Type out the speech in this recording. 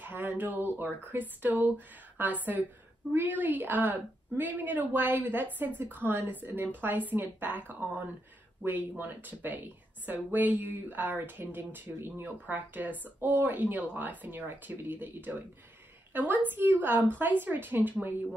Candle or a crystal. So really moving it away with that sense of kindness and then placing it back on where you want it to be. So where you are attending to in your practice or in your life and your activity that you're doing. And once you place your attention where you